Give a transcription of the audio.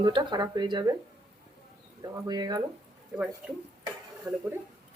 গন্ধটা খারাপ হয়ে যাবে। দেওয়া হয়ে গেল। এবার একটু ভালো করে।